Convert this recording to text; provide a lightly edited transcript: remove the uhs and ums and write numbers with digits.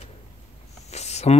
В